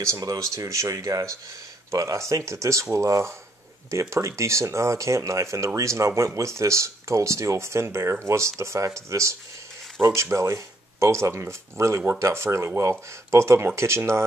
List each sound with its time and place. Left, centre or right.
0.0 s speech: right
10.1 s speech: right